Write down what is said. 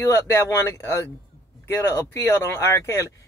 You up there want to get an appeal on R. Kelly.